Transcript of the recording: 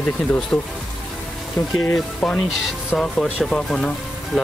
देखें दोस्तों, क्योंकि पानी साफ़ और शफाफ होना।